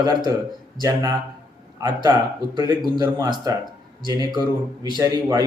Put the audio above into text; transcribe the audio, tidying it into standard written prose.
पदार्थ ज्यांना आता उत्प्रेरक गुणधर्म असतात, जेणेकरून विषारी वायू.